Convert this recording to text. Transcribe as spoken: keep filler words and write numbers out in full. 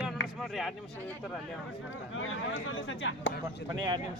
Announce ಮಾಡ್ರಿ, ಎರಡು ನಿಮಿಷ ಇರ್ತಾರ ಅಲ್ಲಿ ಅನೌನ್ಸ್ ಮಾಡ್ತಾರೆ. ಕೊನೆ ಎರಡು ನಿಮಿಷ.